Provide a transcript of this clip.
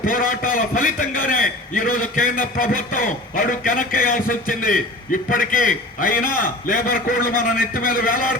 పోరాటాల ఫలితంగానే ఈ రోజు కేంద్ర ప్రభుత్వం అడుగు వెనక్కేయాల్సి వచ్చింది. ఇప్పటికీ అయినా లేబర్ కోడ్లు మన నెత్తి మీద వేలాడుతున్నారు.